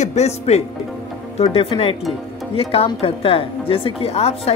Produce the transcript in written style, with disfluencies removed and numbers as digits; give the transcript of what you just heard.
Base पे तो definitely ये काम करता है। जैसे कि आप।